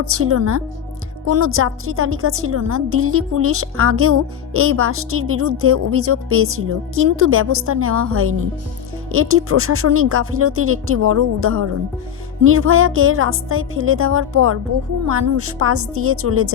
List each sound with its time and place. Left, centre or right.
0.0 s a woman's voice: right